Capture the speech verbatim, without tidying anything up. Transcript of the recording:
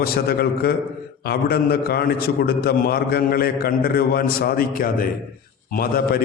അവശതകൾക്ക് അവിടുന്ന് കാണിച്ചു കൊടുത്ത മാർഗങ്ങളെ കണ്ടറിയുവാൻ സാധിക്കാതെ മതപരി.